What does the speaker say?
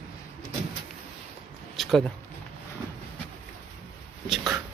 Çık hadi. Çık.